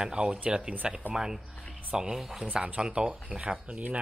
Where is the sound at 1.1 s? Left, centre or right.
Centre.